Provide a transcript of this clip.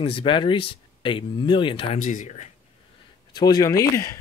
These batteries a million times easier. The tools you'll need: